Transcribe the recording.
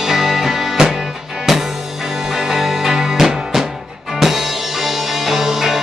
(no speech)